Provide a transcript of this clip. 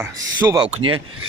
Suwałk, nie?